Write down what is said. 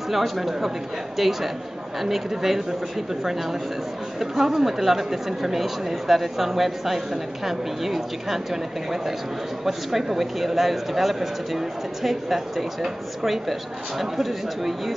Large amount of public data and make it available for people for analysis. The problem with a lot of this information is that it's on websites and it can't be used. You can't do anything with it. What ScraperWiki allows developers to do is to take that data, scrape it, and put it into a